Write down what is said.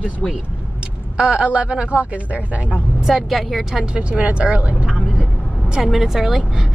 Just wait. 11 o'clock is their thing. Oh. It said get here 10 to 15 minutes early. What time is it? 10 minutes early.